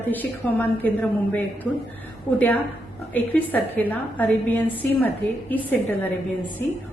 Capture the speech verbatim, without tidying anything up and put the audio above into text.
प्रादेशिक हवामान केंद्र मुंबई येथून उद्या एकवीस तारखेला अरेबियन सीमध्ये, east central Arabian C.